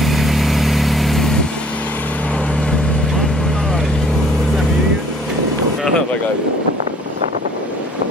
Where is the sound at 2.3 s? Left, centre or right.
Left.